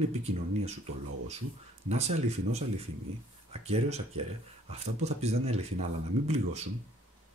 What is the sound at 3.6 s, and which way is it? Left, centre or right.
Speech, centre.